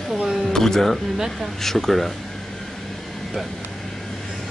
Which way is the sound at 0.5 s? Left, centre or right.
Centre.